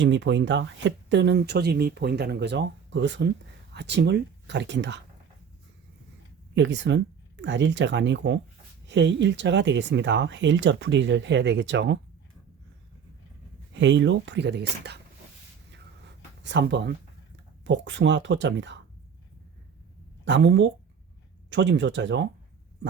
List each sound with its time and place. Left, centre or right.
0.0 s speech: right
6.5 s speech: right
13.7 s speech: right
16.4 s speech: right
20.2 s speech: right